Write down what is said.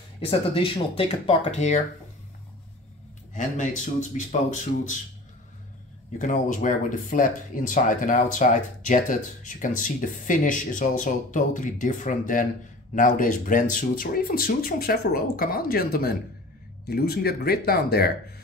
Is that additional ticket pocket here. Handmade suits, bespoke suits. You can always wear with the flap inside and outside, jetted. As you can see, the finish is also totally different than nowadays brand suits or even suits from Savile Row. Come on, gentlemen. You're losing that grit down there.